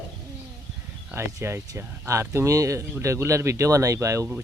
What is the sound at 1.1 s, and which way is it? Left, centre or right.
Speech, right.